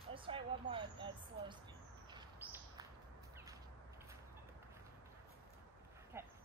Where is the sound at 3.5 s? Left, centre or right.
Centre.